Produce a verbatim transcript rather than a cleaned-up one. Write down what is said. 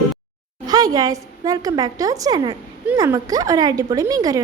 Hi guys, welcome back to our channel. ഇന്ന് നമുക്ക് ഒരു അടിപൊളി മീൻ കറി.